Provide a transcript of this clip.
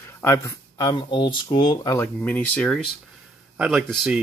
I'm old school. I like miniseries. I'd like to see